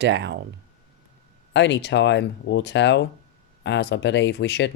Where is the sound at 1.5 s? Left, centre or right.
Left.